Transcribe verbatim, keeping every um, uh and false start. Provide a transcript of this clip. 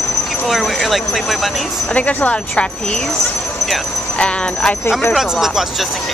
People are, are like Playboy bunnies. I think there's a lot of trapeze. Yeah. And I think there's a I'm gonna put on some lip lot. gloss just in case.